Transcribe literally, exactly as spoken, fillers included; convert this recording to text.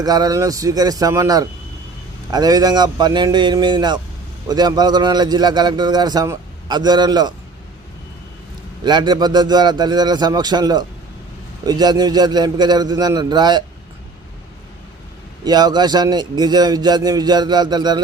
కార్యాలను స్వీకరిస్తామన్నారు. అదేవిధంగా పన్నెండు ఎనిమిదిన ఉదయం పదకొండు గంటల జిల్లా కలెక్టర్ గారి సమ ఆధ్వర్యంలో లాటరీ పద్ధతి ద్వారా తల్లిదండ్రుల సమక్షంలో విద్యార్థిని విద్యార్థుల ఎంపిక జరుగుతుందన్న డ్రా. ఈ అవకాశాన్ని గిరిజన విద్యార్థిని విద్యార్థుల తల్లిదండ్రులు.